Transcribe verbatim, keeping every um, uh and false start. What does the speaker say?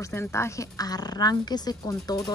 Porcentaje, arránquese con todo.